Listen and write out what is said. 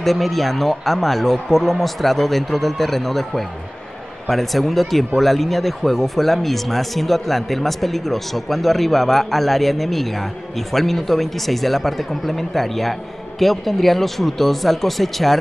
De mediano a malo por lo mostrado dentro del terreno de juego. Para el segundo tiempo, la línea de juego fue la misma, siendo Atlante el más peligroso cuando arribaba al área enemiga, y fue al minuto 26 de la parte complementaria que obtendrían los frutos al cosechar.